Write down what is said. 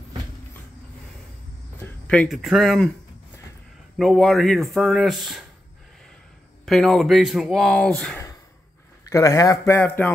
Paint the trim. No water heater furnace. Paint all the basement walls. Got a half bath down.